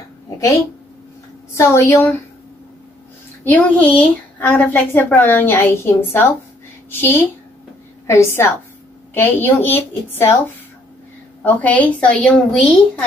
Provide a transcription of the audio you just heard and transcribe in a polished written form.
Okay? So, yung he, ang reflexive pronoun niya ay himself. She, herself. Okay? Yung it, itself. Okay? So, yung we,